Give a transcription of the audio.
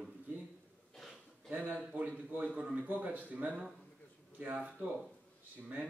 Πολιτική, ένα πολιτικό-οικονομικό κατεστημένο, και αυτό σημαίνει.